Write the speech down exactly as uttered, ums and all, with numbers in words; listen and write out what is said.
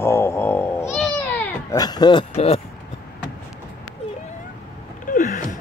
Ho, ho. Yeah.